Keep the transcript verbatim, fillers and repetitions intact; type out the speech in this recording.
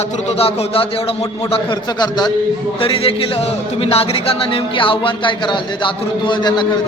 दातृत्व दाखवतात, एवढा मोठमोठा खर्च करतात, तरी देखील अ, तुम्ही नागरिकांना नेमकी आव्हान काय कराल, जे दातृत्व त्यांना खर्च?